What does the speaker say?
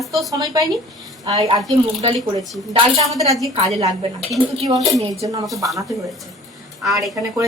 তো সময় পাইনি, আজকে মুগ ডালই করেছি। ডালটা আমাদের আজকে কাজে লাগবে না, কিন্তু কি বলতো, মেয়ের জন্য আমাকে বানাতে হয়েছে। আর এখানে করে।